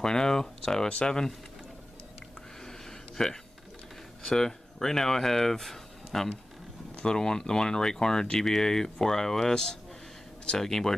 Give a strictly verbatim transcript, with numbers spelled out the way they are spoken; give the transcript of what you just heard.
Point oh, it's i O S seven. Okay, so right now I have um, the little one, the one in the right corner, G B A for iOS. It's a Game Boy.